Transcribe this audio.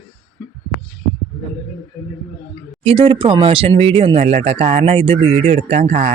ഇതൊരു promotion video ഒന്നുമല്ല കേട്ടോ. കാരണം ഇത് വീഡിയോ എടുക്കാൻ കാരണം.